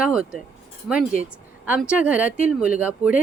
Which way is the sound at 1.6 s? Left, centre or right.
Centre.